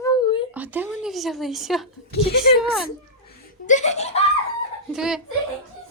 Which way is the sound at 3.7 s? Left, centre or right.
Left.